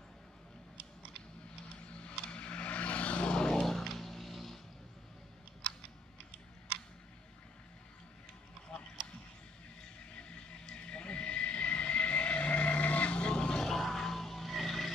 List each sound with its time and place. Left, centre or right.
1.9 s vehicle: left
3.3 s vehicle: left
3.6 s music: centre
8.7 s a sound: centre
10.1 s train: left
13.2 s vehicle: left
13.7 s music: centre